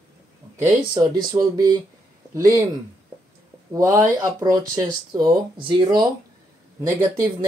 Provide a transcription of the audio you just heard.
Okay, so this will be lim y approaches to 0, negative.